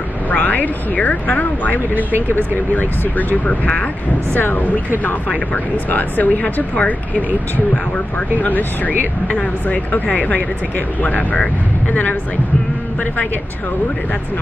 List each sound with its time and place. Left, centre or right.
0.3 s speech: left
5.9 s speech: left
8.4 s speech: left